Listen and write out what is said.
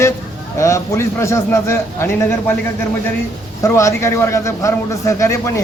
Police प्रशासनाचं आणि नगरपालिका कर्मचारी सर्व अधिकारी वर्गाचं फार मोठं सहकार्य पण.